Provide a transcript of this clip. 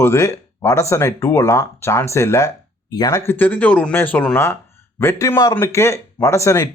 போது வடசென்னை 2 எல்லாம் சான்ஸே இல்லை. எனக்கு தெரிஞ்ச ஒரு உண்மையை சொல்லணும்னா வெற்றிமாறனுக்கே வடசென்னை.